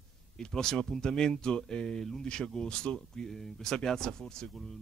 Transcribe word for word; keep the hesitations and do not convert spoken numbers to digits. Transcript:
Il prossimo appuntamento è l'undici agosto, qui in questa piazza, forse col